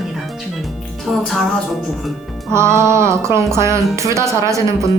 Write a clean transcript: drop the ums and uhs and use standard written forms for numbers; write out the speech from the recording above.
충분히. 저는 잘하죠, 구분. 아, 그럼 과연 둘 다 잘하시는 분.